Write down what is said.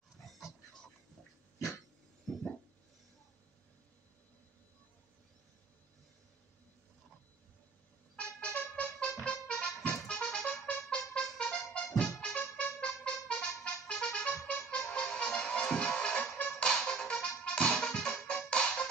(no speech)